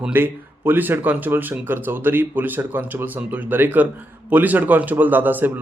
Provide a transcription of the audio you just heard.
Khunde, police head constable Shankar Chaudhari, police head constable Santosh Darekar, police head constable Dadasaheb.